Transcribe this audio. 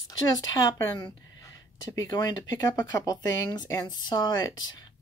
Just happened to be going to pick up a couple things and saw it.